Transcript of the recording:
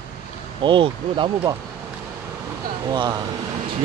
어우, 이거 나무 봐. 와.